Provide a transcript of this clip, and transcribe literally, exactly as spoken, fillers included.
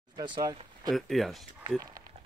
That side? Uh, yes. It,